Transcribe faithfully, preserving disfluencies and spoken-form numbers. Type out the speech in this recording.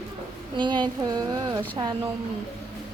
นี่ไงเธอ ชานม